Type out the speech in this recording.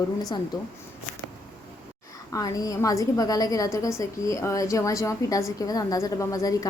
करूनच आणतो. आणि माझं की बघायला गेला तर कसं की जेव्हा जेव्हा पिठाचा किंवा तांदळाचा डबा माझा रिकामा.